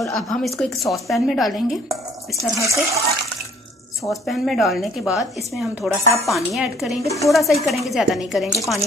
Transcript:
और अब हम इसको एक सॉस पैन में डालेंगे इस तरह से। सॉस पैन में डालने के बाद इसमें हम थोड़ा सा पानी ऐड करेंगे, थोड़ा सा ही करेंगे, ज़्यादा नहीं करेंगे पानी।